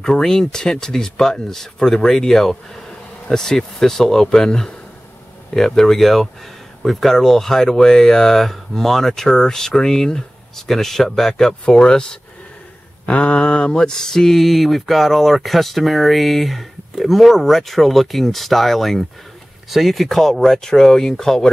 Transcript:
Green tint to these buttons for the radio. Let's see if this will open. Yep, there we go. We've got our little Hydaway monitor screen. It's going to shut back up for us. Let's see, we've got all our customary, more retro looking styling. So you could call it retro, you can call it whatever.